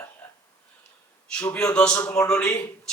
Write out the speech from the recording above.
সুপ্রিয় দর্শক মন্ডলী,